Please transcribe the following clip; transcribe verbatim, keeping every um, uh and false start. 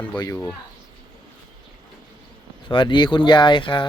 บ่อยู่ สวัสดีคุณยายครับ